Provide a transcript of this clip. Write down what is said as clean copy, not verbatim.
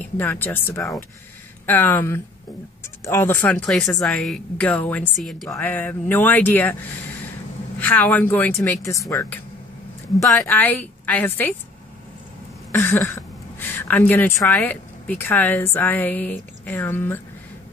Not just about all the fun places I go and see and do. I have no idea how I'm going to make this work, but I have faith. I'm going to try it because I am